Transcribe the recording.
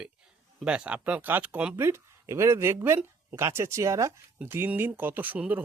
ব্যাস, আপনার কাজ কমপ্লিট। এবারে দেখবেন গাছের চেহারা দিন দিন কত সুন্দর।